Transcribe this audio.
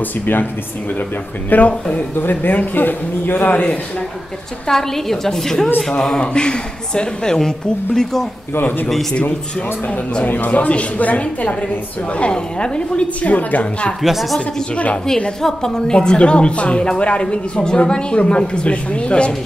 Possibile anche distinguere tra bianco e nero. Però dovrebbe anche migliorare anche intercettarli. Io già punto di vista Serve un pubblico delle istituzioni. Sicuramente la prevenzione. La polizia più organici, più assistenti sociali. È quella, troppa monnezza, troppa. E lavorare quindi sui giovani, ma anche sulle famiglie.